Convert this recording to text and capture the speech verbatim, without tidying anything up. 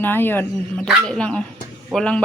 Kinayod. Madali lang oh. Walang.